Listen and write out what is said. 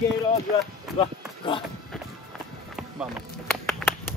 Mama.